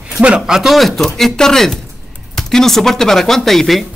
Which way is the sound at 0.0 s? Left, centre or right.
Centre.